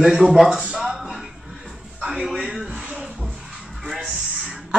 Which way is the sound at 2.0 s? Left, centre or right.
Centre.